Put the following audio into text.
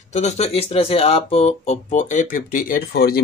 तो दोस्तों इस तरह से आप Oppo A58 4G।